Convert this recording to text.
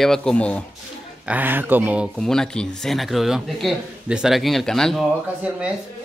Lleva como una quincena, creo yo. ¿De qué? De estar aquí en el canal. No, casi el mes.